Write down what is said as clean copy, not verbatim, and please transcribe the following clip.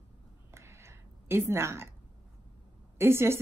It's not. It's just